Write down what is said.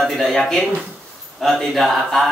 Tidak yakin, tidak akan.